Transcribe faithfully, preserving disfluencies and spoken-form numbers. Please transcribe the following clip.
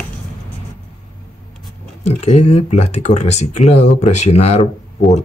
Ok, de plástico reciclado, presionar por